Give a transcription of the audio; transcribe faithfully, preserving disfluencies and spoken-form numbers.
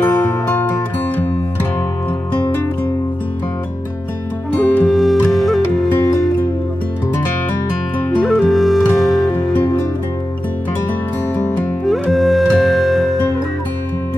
(no speech)